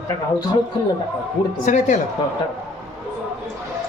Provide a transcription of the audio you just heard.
टाका हळू हळू, खुल्लं टाका, उडतो. सगळे तेलात? हां, टाका.